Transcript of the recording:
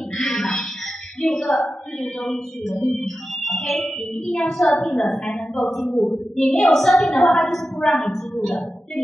密码，六个第六周一数的密码，OK，你一定要设定了才能够进入，你没有设定的话，它就是不让你进入的。就你。